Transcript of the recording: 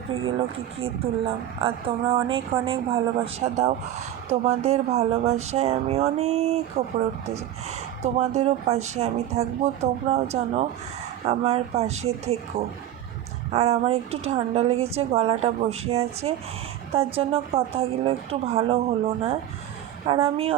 এগুলো কী কী তুললাম। আর তোমরা অনেক অনেক ভালোবাসা দাও, তোমাদের ভালোবাসায় আমি অনেক ওপরে উঠতে চাই। তোমাদেরও পাশে আমি থাকবো, তোমরাও যেন আমার পাশে থেকো। আর আমার একটু ঠান্ডা লেগেছে, গলাটা বসে আছে, তার জন্য কথাগুলো একটু ভালো হলো না। আর আমি।